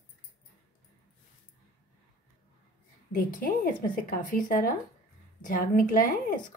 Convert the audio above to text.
देखिए इसमें से काफ़ी सारा झाग निकला है। इसको।